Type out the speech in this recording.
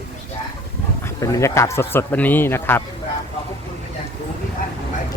เป็นบรรยากาศสดๆวันนี้นะครับ ขอบพระคุณเป็นอย่างสูงที่ท่าน